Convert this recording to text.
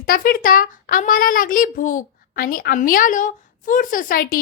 फिरता फिरता आम्हाला लागली भूक आणि आम्ही आलो फूड सोसायटी.